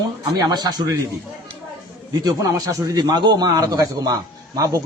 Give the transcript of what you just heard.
আমি আমার শাশুড়ির দিই, দ্বিতীয় ফোন আমার শাশুড়ি দিই, মা গো মা, আর তো খাইছে গো মা, মা।